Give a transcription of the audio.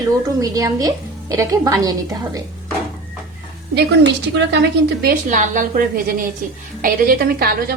Low to medium দিয়ে এটাকে বানিয়ে নিতে হবে। দেখুন, মিষ্টিগুলোকে আমি কিন্তু বেশ লাল লাল করে ভেজে নিয়েছি। আর এটা যেহেতু আমি কালো জাম